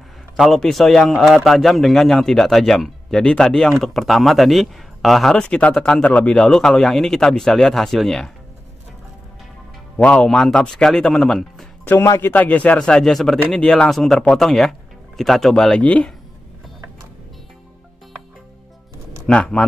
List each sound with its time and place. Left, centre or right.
0.4 s speech: centre
9.9 s a man's voice: centre
11.8 s a man's voice: left; by 15.8 s centre
15.8 s a man's voice: centre
19.2 s a man's voice: centre